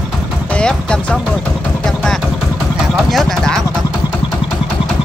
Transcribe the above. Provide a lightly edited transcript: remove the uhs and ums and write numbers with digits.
TF 160 Yanmar nè, báo nhớt nè, đã bà con.